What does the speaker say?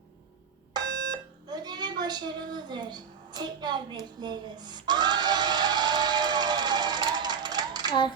Ödeme başarılıdır. Tekrar bekleriz.